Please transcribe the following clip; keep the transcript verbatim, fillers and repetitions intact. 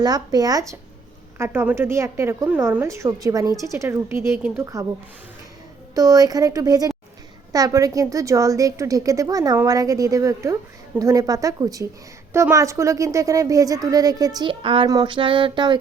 পেঁয়াজ আর টমেটো দিয়ে একটা এরকম নর্মাল সবজি বানিয়েছি, যেটা রুটি দিয়ে কিন্তু খাবো। তো এখানে একটু ভেজে তারপরে কিন্তু জল দিয়ে একটু ঢেকে দেবো, আর নামাবার আগে দিয়ে দেবো একটু ধনে পাতা কুচি। তো মাছগুলো কিন্তু এখানে ভেজে তুলে রেখেছি, আর মশলাটাও।